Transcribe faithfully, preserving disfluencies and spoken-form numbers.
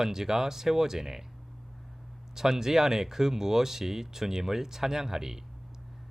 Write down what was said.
천지가 세워지네. 천지 안에 그 무엇이 주님을 찬양하리.